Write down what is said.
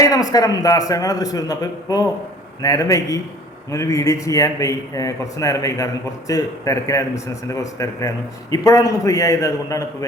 നമസ്കാരം, ദാസനാണ് തൃശ്ശൂരിൽ നിന്ന്. അപ്പോൾ ഇപ്പോൾ നേരം വൈകി ഒരു വീഡിയോ ചെയ്യാൻ കുറച്ച് നേരം വൈകായിരുന്നു, കുറച്ച് തിരക്കിലായിരുന്നു, ബിസിനസ്സിന്റെ കുറച്ച് തിരക്കിലായിരുന്നു. ഇപ്പോഴാണ് ഒന്ന് ഫ്രീ ആയത്, അതുകൊണ്ടാണ് ഇപ്പോൾ.